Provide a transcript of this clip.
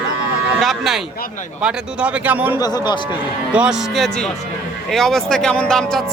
গাব নাই। বাটে দুধ হবে কেমন? দুধ আছে 10 কেজি। 10 কেজি। এই অবস্থা কেমন দাম চাচ্ছে?